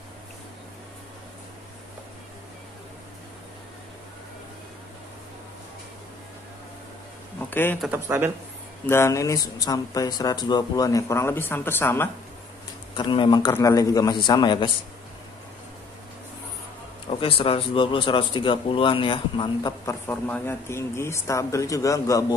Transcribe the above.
Oke, tetap stabil. Dan ini sampai 120-an ya, kurang lebih hampir sama. Karena memang kernelnya juga masih sama ya guys. Oke, 120 130-an ya, mantap, performanya tinggi, stabil juga, nggak.